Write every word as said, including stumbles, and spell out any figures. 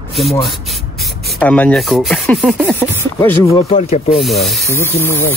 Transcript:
C'est moi. Un maniaco. Moi, j'ouvre pas le capot, moi. C'est vous qui l'ouvrez.